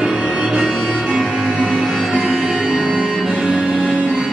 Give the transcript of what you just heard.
(no speech)